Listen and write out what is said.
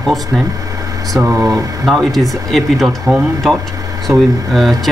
Host name. So now it is ap.home. So we'll